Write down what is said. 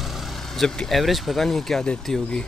जबकि एवरेज पता नहीं क्या देती होगी।